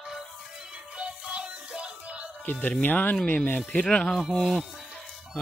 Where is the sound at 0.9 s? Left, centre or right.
Right.